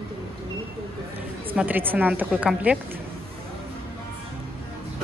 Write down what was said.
Смотри, цена на такой комплект.